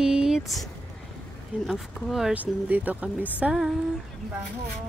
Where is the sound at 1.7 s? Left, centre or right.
Centre.